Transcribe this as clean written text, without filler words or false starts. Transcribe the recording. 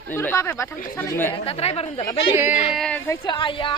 बाबाया थांदो सालायनो दा ड्राइभार होनजालाबाय। ओंखायसो आइया।